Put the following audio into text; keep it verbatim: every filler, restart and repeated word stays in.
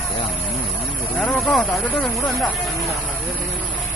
നേരെ വെക്കോ, താഴോട്ട് ഇങ്ങോട്ട് അല്ല.